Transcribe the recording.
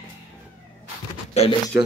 And it's just